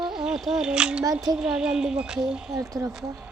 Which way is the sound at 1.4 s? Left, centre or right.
Centre.